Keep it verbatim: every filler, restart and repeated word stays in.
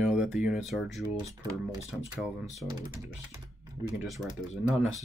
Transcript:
Know that the units are joules per moles times Kelvin, so we can just we can just write those in. Not necessarily.